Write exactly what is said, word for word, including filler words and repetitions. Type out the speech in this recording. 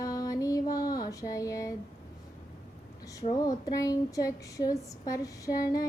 वाशयत्। श्रोत्रं चक्षुस्पर्शन।